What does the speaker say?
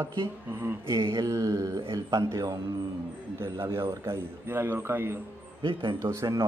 Aquí es el panteón del aviador caído. Del aviador caído. ¿Viste? Entonces no.